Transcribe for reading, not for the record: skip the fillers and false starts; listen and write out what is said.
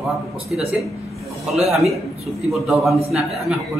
সভাত উপস্থিত আছিল। সকলোৱে আমি চুক্তিবদ্ধ হোৱাৰ নিচিনাকৈ আমি সকলোৱে।